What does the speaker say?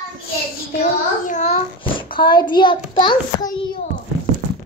Ya kaydıraktan kayıyor.